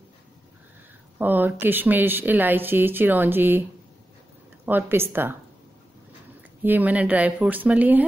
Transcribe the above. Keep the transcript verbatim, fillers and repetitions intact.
और किशमिश, इलायची, चिरौंजी और पिस्ता, ये मैंने ड्राई फ्रूट्स में लिए हैं।